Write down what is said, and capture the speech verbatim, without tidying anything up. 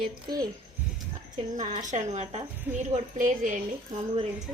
చెప్పి చిన్న ఆశ అనమాట. మీరు కూడా ప్లే చేయండి మా అమ్మ గురించి.